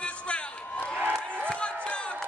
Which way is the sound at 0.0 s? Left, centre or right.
Left.